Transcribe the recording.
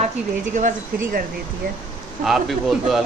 राखी भेज के बस फ्री कर देती है। आप भी बोल दो।